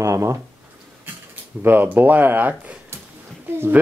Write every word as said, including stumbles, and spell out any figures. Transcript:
Mama. The black.